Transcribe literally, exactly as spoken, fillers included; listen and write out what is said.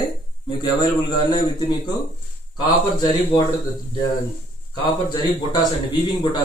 మీకు అవైలబుల్ గానే విత్ మీకు copper zari border, copper zari బుటాస్ అండి, వీవింగ్ బుటాస్.